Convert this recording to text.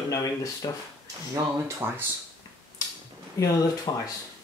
Knowing this stuff. You only live twice. You only live twice.